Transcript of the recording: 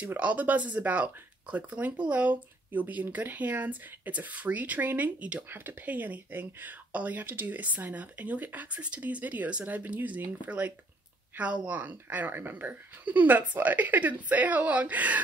See what all the buzz is about, click the link below. You'll be in good hands. It's a free training. You don't have to pay anything. All you have to do is sign up and you'll get access to these videos that I've been using for like how long? I don't remember. That's why I didn't say how long.